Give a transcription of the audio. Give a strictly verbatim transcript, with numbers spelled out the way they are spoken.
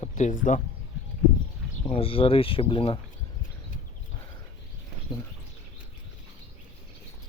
Капець, да? Жарище, блін.